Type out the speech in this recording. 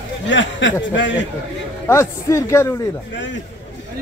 180. السير قالوا لينا.